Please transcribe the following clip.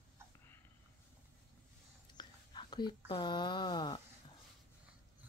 아구 이뻐.